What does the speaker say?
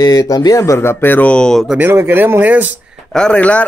También, ¿verdad? Pero también lo que queremos es arreglar.